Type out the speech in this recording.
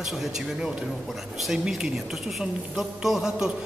Casos de HIV nuevos tenemos por año, 6.500. Estos son todos datos.